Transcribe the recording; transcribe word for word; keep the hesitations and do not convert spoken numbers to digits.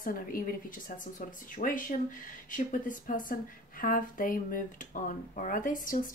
Or even if you just had some sort of situationship with this person, have they moved on, or are they still